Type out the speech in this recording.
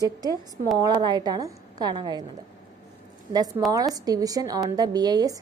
Object smaller ആയിട്ടാണ് കാണാൻ കഴിയുന്നത്. The smallest division on the BIS.